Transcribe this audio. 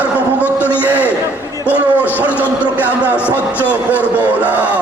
সার্বভৌমত্ব নিয়ে কোন ষড়যন্ত্রকে আমরা সহ্য করব না।